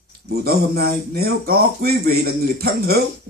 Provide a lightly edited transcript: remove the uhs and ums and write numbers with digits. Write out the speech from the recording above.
Buổi tối hôm nay nếu có quý vị là người thân hữu.